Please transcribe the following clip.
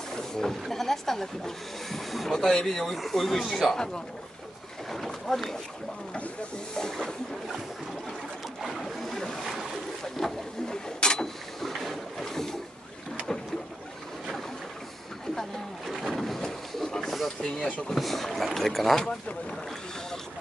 で話したんだけど。またエビで追い食いしてきた。多分。さすがてんや職人。またいいかな。